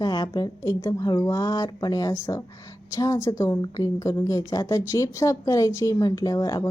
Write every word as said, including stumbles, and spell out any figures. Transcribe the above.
काय, आपण एकदम हळुवारपणे असं छान असं तोंड क्लीन करून घ्यायचं. आता जीभ साफ करायची म्हटल्यावर आपण.